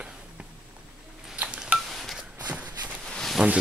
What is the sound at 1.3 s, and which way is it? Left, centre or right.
Telephone dialing, right.